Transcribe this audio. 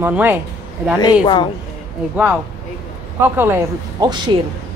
Não é? É da mesma? Igual. É igual? É igual. Qual que eu levo? Olha o cheiro.